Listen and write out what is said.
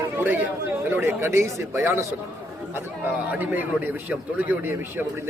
உரையை, தன்னுடைய கடைசி பயான சொன்னார். அது அடிமைகளுடைய விஷயம், தொழுகையுடைய விஷயம் அப்படின்னு.